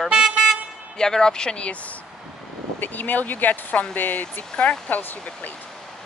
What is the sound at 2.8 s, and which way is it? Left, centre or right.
Speech, left.